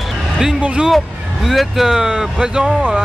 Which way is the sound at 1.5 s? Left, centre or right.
Centre.